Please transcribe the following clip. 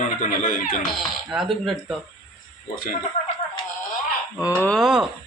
നല്ലത് എനിക്ക് തന്നെ. അതും കൂടെ എടുത്തോ. കുറച്ച് കഴിഞ്ഞിട്ട്. ഓ.